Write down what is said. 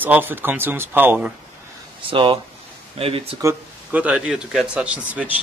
Off, it consumes power. So maybe it's a good idea to get such a switch.